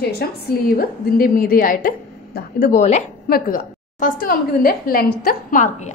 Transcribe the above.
ശേഷം സ്ലീവ് ഇതിന്റെ മീതെയായിട്ട് ഇതുപോലെ വെക്കുക. ഫസ്റ്റ് നമുക്കിതിന്റെ ലെങ്ത്ത് മാർക്ക് ചെയ്യാം.